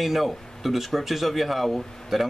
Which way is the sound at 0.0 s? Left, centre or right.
Centre.